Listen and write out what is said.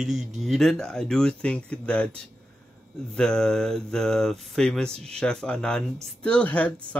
Needed. I do think that the famous Chef Anand still had